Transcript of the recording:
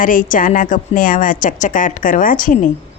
મારે ચાના કપને આવા ચકચકાટ કરવા છે ને.